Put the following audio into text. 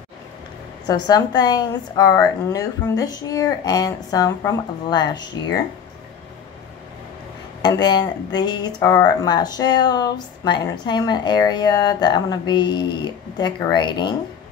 So some things are new from this year and some from last year. And then these are my shelves, my entertainment area that I'm going to be decorating.